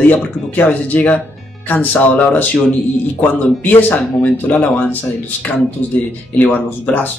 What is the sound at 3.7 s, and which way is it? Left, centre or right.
Speech, left.